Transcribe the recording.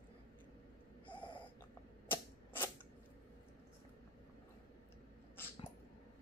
(no speech)